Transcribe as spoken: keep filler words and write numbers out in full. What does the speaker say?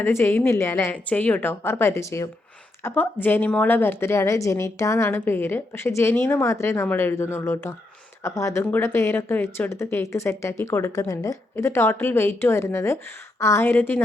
അത് ചെയ്യുന്നില്ല അല്ലേ? ചെയ്യും കേട്ടോ, ഉറപ്പായിട്ടും ചെയ്യും. അപ്പോൾ ജെനിമോളെ ബർത്ത്ഡേ ആണ്. ജെനിറ്റ എന്നാണ് പേര്. പക്ഷേ ജെനിന്ന് മാത്രമേ നമ്മൾ എഴുതുന്നുള്ളൂ കേട്ടോ. അപ്പോൾ അതും കൂടെ പേരൊക്കെ വെച്ച് കൊടുത്ത് കേക്ക് സെറ്റാക്കി കൊടുക്കുന്നുണ്ട്. ഇത് ടോട്ടൽ വെയിറ്റ് വരുന്നത് ആയിരത്തി.